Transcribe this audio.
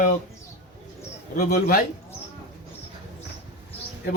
রবিউল ভাই।